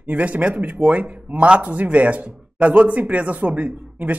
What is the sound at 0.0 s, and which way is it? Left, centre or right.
Speech, right.